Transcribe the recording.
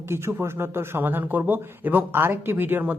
কিছু প্রশ্নোত্তর সমাধান করব এবং আরেকটি ভিডিওর মধ্যে।